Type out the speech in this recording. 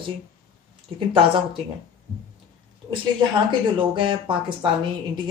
जी, लेकिन ताज़ा होती हैं। तो इसलिए यहाँ के जो लोग हैं, पाकिस्तानी, इंडियन।